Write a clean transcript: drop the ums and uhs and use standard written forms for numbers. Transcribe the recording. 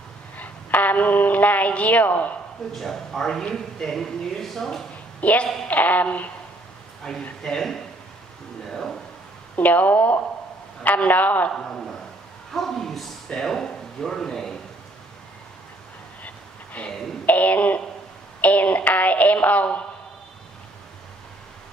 I'm 9 years old. Good job. Are you 10 years old? Yes, I'm. Are you 10? No. No, I'm not. No, I'm not. How do you spell your name? N N N I M O.